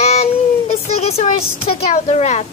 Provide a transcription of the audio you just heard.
And the Stegosaurus took out the raptor.